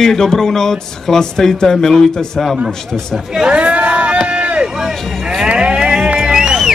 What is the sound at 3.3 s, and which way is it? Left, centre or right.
Speech, centre.